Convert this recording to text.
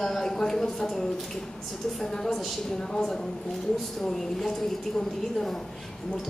In qualche modo il fatto che se tu fai una cosa, scegli una cosa con gusto e gli altri che ti condividono è molto.